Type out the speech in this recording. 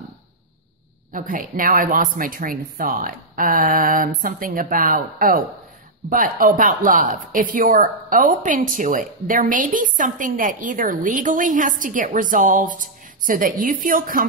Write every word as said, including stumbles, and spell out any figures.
Okay, now I lost my train of thought. Um, something about, oh, but oh, about love. If you're open to it, there may be something that either legally has to get resolved so that you feel comfortable.